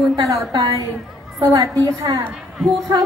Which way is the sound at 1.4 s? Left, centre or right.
Right.